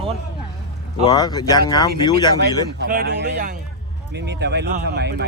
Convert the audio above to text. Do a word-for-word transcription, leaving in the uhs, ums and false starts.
หัวยางงามวิวยังดีเลย เคยดูหรือยัง ไม่มีแต่วัยรุ่นสมัยใหม่